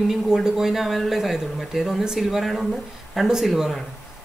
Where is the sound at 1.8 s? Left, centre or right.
Centre.